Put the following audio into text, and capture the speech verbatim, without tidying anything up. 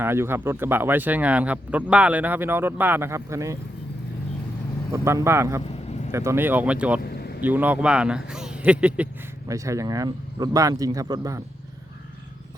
หาอยู่ครับรถกระบะไว้ใช้งานครับ รถบ้านเลยนะครับพี่น้องรถบ้านนะครับคันนี้ รถบ้านบ้านครับ แต่ตอนนี้ออกมาจอดอยู่นอกบ้านนะ ไม่ใช่อย่างนั้น รถบ้านจริงครับ รถบ้าน